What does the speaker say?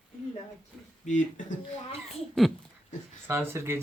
İlla ki. Bir. Sansür.